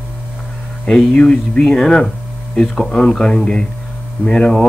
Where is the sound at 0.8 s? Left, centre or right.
Centre.